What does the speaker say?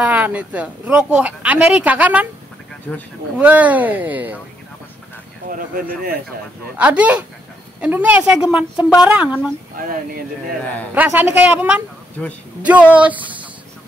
Itu rokok Amerika kan, Man? Weh. Orang Indonesia aja. Adi, Indonesia geman sembarangan, Man. Ada ini Indonesia. Rasanya kayak apa, Man? Jos. Jos.